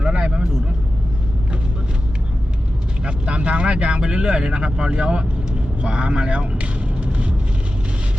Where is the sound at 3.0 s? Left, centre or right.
Right.